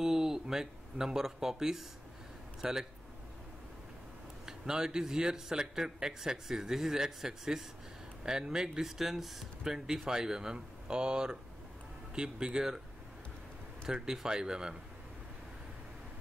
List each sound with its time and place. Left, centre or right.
0.0 s a man's voice: centre
4.5 s a man's voice: centre
13.8 s a man's voice: centre